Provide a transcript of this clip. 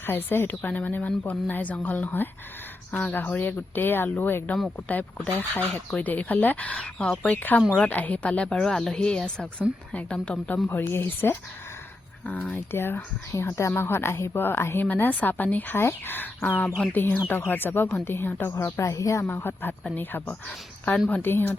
খাইছে, সেইটো কাৰণে মানে ইমান বন নাই, জংঘল নহয়। গাহৰিয়ে গোটেই আলু একদম উকুটাই পুকুটাই খাই শেষ কৰি দিয়ে। ইফালে অপেক্ষা মূৰত আহি পালে বাৰু আলহী। এয়া চাওকচোন, একদম টমটম ভৰি আহিছে। এতিয়া সিহঁতে আমাৰ ঘৰত আহিব, আহি মানে চাহ পানী খাই ভণ্টি সিহঁতৰ ঘৰত যাব। ভণ্টি সিহঁতৰ ঘৰৰ পৰা আহিহে আমাৰ ঘৰত ভাত পানী খাব, কাৰণ ভণ্টি সিহঁতৰ।